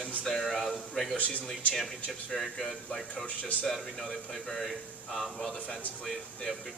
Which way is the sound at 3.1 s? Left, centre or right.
Left.